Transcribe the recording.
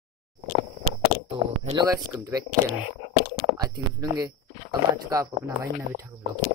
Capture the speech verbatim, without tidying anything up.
तो hello guys, come to back channel. I think सुनेंगे। अब आ चुका आपको अपना भाई नवी ठाकुर ब्लॉग।